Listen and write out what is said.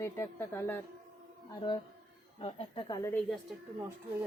এটা একটা কালার, আরও একটা কালার। এই গাছটা একটু নষ্ট হয়ে গেছে।